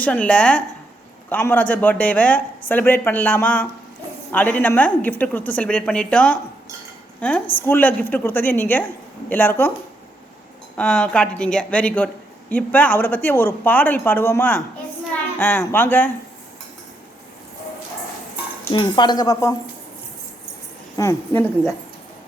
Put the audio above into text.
டியூஷனில் Kamarajar பர்த்டேவை celebrate பண்ணலாமா? Already நம்ம gift கொடுத்து செலிப்ரேட் பண்ணிட்டோம். ஸ்கூலில் gift கொடுத்ததையும் நீங்கள் எல்லாருக்கும் காட்டிட்டீங்க. Very good. இப்போ அவரை பற்றி ஒரு பாடல் பாடுவோமா? வாங்க. பாடுங்க பார்ப்போம். நின்றுக்குங்க.